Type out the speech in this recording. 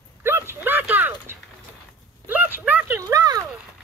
Let's rock out! Let's rock and roll!